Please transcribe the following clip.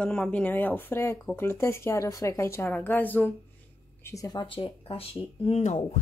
Numai bine o iau, frec, o clătesc iară, frec aici aragazul și se face ca și nou.